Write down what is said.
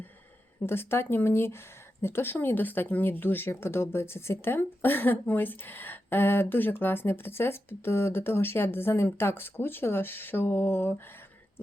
Достатньо мені, не то, що мені достатньо, мені дуже подобається цей темп. Ось. Дуже класний процес. До того ж, я за ним так скучила, що.